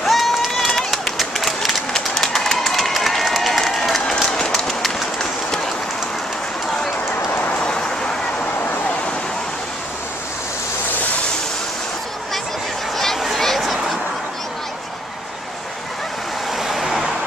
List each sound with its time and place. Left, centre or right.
0.0 s crowd: centre
0.7 s run: centre
4.1 s run: centre
7.5 s vehicle: centre
12.9 s a sound: centre
16.5 s vehicle: centre